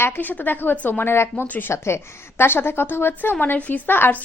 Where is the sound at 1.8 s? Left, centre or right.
Left.